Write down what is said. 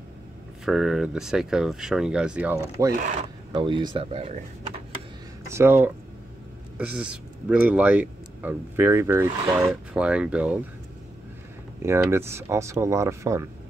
For the sake of showing you guys the olive white, I will use that battery. So this is really light, a very, very quiet flying build, and it's also a lot of fun.